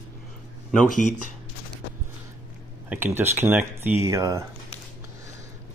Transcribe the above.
No heat. I can disconnect the